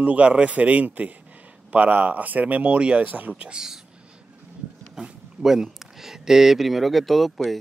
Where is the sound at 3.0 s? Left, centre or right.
Right.